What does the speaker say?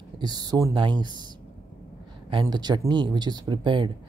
is so nice, and the chutney which is prepared